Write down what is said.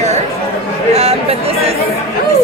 But this is